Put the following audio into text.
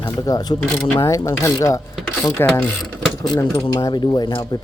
ครับแล้วก็ชุดน้ำส้มผลไม้บางท่านก็ต้องการชุดน้ำส้มผลไม้ไปด้วยนะครับเอาไป